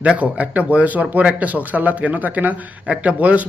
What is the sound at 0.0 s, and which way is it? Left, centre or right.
A man's voice, right.